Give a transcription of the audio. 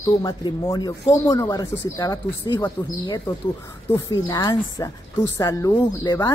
Tu matrimonio? ¿Cómo no va a resucitar a tus hijos, a tus nietos, tu finanza, tu salud?